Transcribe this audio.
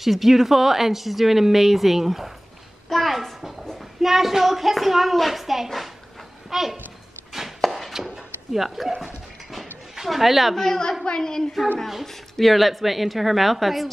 She's beautiful and she's doing amazing. Guys, National Kissing on the Lips Day. Hey. Yuck. I love you. My lip went in her mouth. Your lips went into her mouth? That's